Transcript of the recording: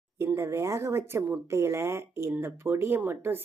இந்த வேக வச்ச முட்டையில் இந்த பொடியை மட்டும்.